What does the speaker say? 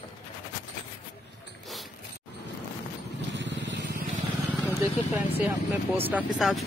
तो देखिए फ्रेंड्स, ये मैं पोस्ट ऑफिस आ चुकी।